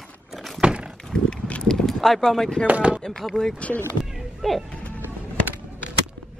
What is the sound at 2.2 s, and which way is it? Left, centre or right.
Speech, centre.